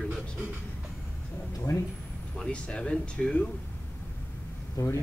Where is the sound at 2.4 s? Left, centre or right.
Centre.